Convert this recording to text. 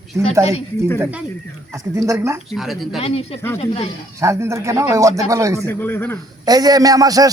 3 তারিখ, 3 তারিখ, আজকে 3 তারিখ না? 3.5 তারিখ। 3.5 তারিখ কেন? ওই অর্ধেক বেলা হয়ে গেছে। এই যে মে মাসের।